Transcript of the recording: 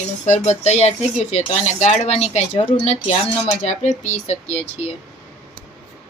એનું શરબત તૈયાર થઈ ગયું છે, તો આને ગાળવાની કાંઈ જરૂર નથી, આમનામ જ આપણે પી શકીએ છીએ.